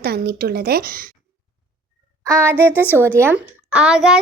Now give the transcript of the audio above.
തന്നിട്ടുള്ളത്. ആദ്യത്തെ ചോദ്യം.